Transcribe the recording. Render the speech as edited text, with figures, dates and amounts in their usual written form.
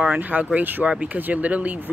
And how great you are, because you're literally